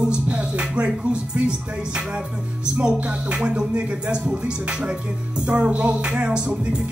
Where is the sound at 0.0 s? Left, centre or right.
Right.